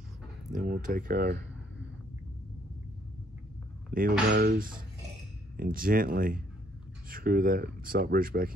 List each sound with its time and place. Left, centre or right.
0.5 s speech: right
3.9 s dishes: right
4.3 s speech: right